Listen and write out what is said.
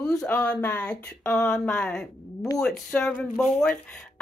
On my wood serving board.